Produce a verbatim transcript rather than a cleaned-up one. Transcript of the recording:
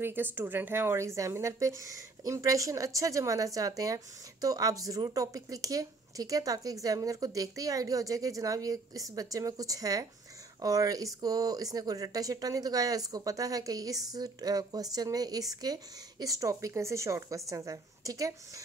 के स्टूडेंट हैं और एग्जामिनर पे इम्प्रेशन अच्छा जमाना चाहते हैं तो आप ज़रूर टॉपिक लिखिए, ठीक है, ताकि एग्जामिनर को देखते ही आइडिया हो जाए कि जनाब ये इस बच्चे में कुछ है और इसको इसने कोई रट्टा शट्टा नहीं लगाया, इसको पता है कि इस क्वेश्चन में इसके इस टॉपिक में से शॉर्ट क्वेश्चन है, ठीक है।